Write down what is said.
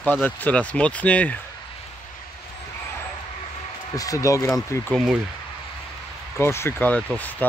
Padać coraz mocniej. Jeszcze dogram tylko mój koszyk, ale to wsta.